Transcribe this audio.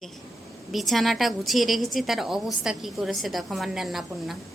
বিছানাটা গুছিয়ে রেখেছি, তার অবস্থা কি করেছে দেখো আমার ন্যান্না পুন্না।